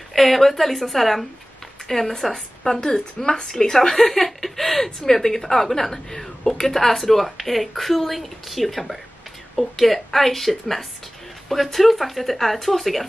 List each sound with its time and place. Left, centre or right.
0.1 s speech: centre
2.8 s a woman's voice: centre